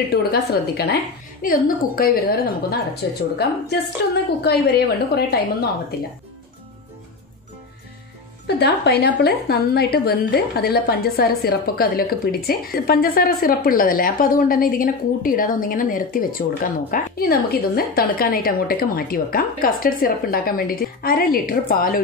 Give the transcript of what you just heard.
ഇട്ട് കൊടുക്കാൻ ശ്രദ്ധിക്കണേ. ഇനി ഇതൊന്ന് കുക്കായി വരുന്നവരെ നമുക്കൊന്ന് അടച്ചു വെച്ച് കൊടുക്കാം. ജസ്റ്റ് ഒന്ന് കുക്കായി വരെയേ വേണ്ടൂ, കുറേ ടൈമൊന്നും ആവത്തില്ല. ഇപ്പം ഇതാ പൈനാപ്പിൾ നന്നായിട്ട് വെന്ത് അതിലുള്ള പഞ്ചസാര സിറപ്പൊക്കെ അതിലൊക്കെ പിടിച്ച്, പഞ്ചസാര സിറപ്പ് ഉള്ളതല്ലേ, അപ്പം അതുകൊണ്ട് തന്നെ ഇതിങ്ങനെ കൂട്ടിയിടാതെ ഒന്നിങ്ങനെ നിരത്തി വെച്ച് കൊടുക്കാൻ നോക്കാം. ഇനി നമുക്കിതൊന്ന് തണുക്കാനായിട്ട് അങ്ങോട്ടേക്ക് മാറ്റി വെക്കാം. കസ്റ്റർഡ് സിറപ്പ് ഉണ്ടാക്കാൻ വേണ്ടിയിട്ട് 1/2 ലിറ്റർ പാൽ.